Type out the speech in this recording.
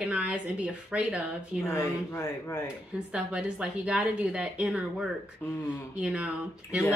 Recognize and be afraid of, you know. Right. And stuff. But it's like you got to do that inner work, you know, and